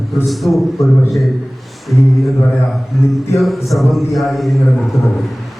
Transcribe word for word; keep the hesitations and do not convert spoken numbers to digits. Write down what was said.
ക്രിസ്തു ഒരുപക്ഷെ ഈ എന്താ പറയുക, നിത്യ സ്രവന്തിയായി ഇങ്ങനെ നിൽക്കുന്നത്.